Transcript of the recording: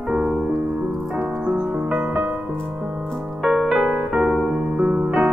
(no speech)